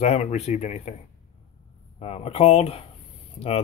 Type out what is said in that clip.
I haven't received anything. I called.